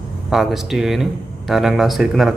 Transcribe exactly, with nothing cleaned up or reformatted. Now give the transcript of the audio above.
August ഏഴിന് നാലാം ക്ലാസ്സിലേക്ക് നടക്കും.